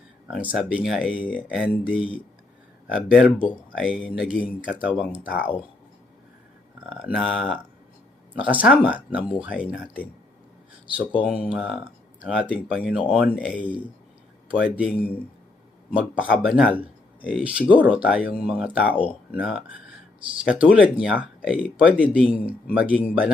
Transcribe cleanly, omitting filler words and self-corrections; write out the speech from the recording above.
Ang sabi nga ay, and the Verbo ay naging katawang tao na nakasama at namuhay natin. So kung ang ating Panginoon ay pwedeng magpakabanal, eh, siguro tayong mga tao na katulad niya ay pwede ding maging banal.